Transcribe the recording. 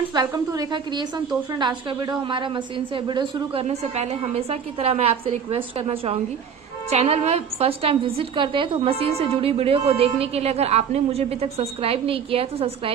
Welcome to Rekha creation. तो friend, आज का वीडियो हमारा मशीन से। वीडियो शुरू करने से पहले हमेशा की तरह मैं आपसे रिक्वेस्ट करना चाहूंगी, चैनल में first time visit करते हैं तो मशीन से जुड़ी वीडियो को देखने के लिए अगर आपने मुझे अभी तक सब्सक्राइब नहीं किया है तो सब्सक्राइब।